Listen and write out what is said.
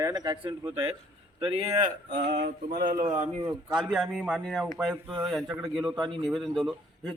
भयानक ॲक्सिडेंट होत आहेत. तरी तुम्हाला आम्ही काल बी आम्ही माननीय उपायुक्त यांच्याकडे गेलो होतो आणि निवेदन दिलो. हे.